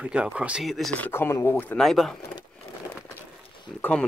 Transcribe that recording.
We go across here, this is the common wall with the neighbour. The common